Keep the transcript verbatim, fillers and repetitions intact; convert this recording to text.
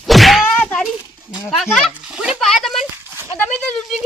એ તારી કાકા, કોની પાયા તમને? તમે તો.